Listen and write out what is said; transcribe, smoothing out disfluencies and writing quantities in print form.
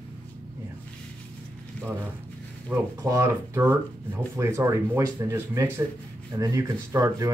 Yeah, about a little clod of dirt, and hopefully it's already moist, and just mix it, and then you can start doing.